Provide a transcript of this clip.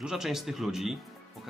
Duża część z tych ludzi